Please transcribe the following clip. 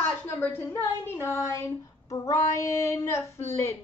Patch number to 99, Brian Flynn.